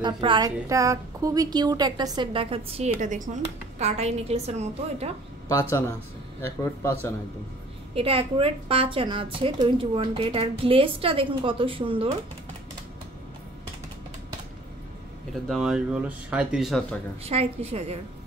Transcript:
তারপর আরেকটা খুবই কিউট একটা সেট দেখাচ্ছি, এটা দেখুন কাটাই নেকলেসের মতো। এটা 5 আনা আছে, অ্যাকুরেট 5 আনা একদম। এটা অ্যাকুরেট 5 আনা আছে, 21 ক্যারেট। আর গ্লেজটা দেখুন কত সুন্দর। এটার দাম আসবে হলো 37,000 টাকা। 37,000।